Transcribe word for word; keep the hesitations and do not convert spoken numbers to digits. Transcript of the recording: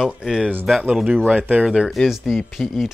Is that little dude right there. There is the P E.